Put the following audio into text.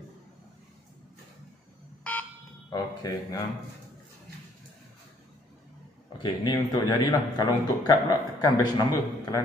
Okey, ngam. Okey, ni untuk jari lah. Kalau untuk kad pula, tekan batch number. Kalau